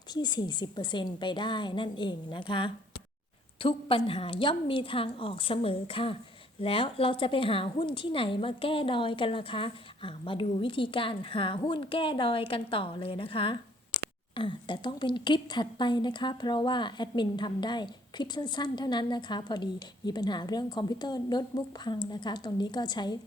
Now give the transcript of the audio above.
ที่ 40%ไปได้นั่นเองนะคะ ทุกปัญหาย่อมมีทางออกเสมอค่ะ แล้วเราจะไปหาหุ้นที่ไหนมาแก้ดอยกันล่ะคะมาดูวิธีการหาหุ้นแก้ดอยกันต่อเลยนะคะแต่ต้องเป็นคลิปถัดไปนะคะ เพราะว่าแอดมินทำได้คลิปสั้นๆ เท่านั้นนะคะ พอดีมีปัญหาเรื่องคอมพิวเตอร์โน้ตบุ๊กพังนะคะ ตรงนี้ก็ใช้